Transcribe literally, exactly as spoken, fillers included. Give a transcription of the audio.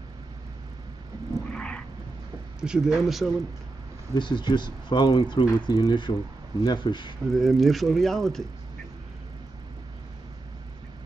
This is the emes element. This is just following through with the initial nefesh. The initial reality.